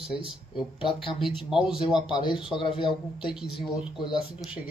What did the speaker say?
Vocês. Eu praticamente mal usei o aparelho, só gravei algum takezinho ou outra coisa assim que eu cheguei.